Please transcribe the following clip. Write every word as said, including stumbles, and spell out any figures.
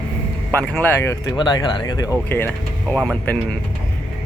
ปั่นครั้งแรกก็ถือว่าได้ขนาดนี้ก็ถือโอเคนะ เพราะว่ามันเป็น